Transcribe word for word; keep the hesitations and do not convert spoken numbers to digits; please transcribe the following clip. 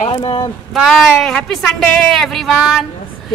Bye ma'am. Bye. Happy Sunday everyone.